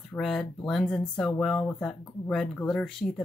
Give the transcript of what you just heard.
Thread blends in so well with that red glitter sheet that